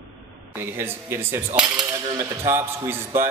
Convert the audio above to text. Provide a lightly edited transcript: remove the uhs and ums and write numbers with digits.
Gonna get his hips all the way under him at the top, squeeze his butt.